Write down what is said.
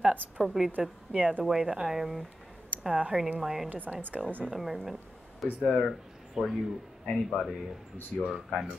That's probably the way that I am honing my own design skills at the moment. Is there for you anybody who's your kind of